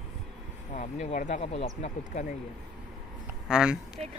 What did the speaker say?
हाँ, अपने वर्धा का बोलो, अपना खुद का नहीं है। हाँ।